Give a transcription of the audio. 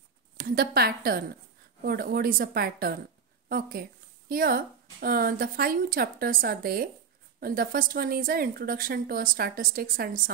The pattern. What is a pattern? Okay, here the five chapters are there. And the first one is an introduction to a statistics and